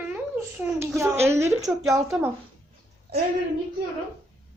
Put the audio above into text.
Ne olursun bir ya. Kızım ellerim çok yağlı, tamam. Ellerimi yıkıyorum.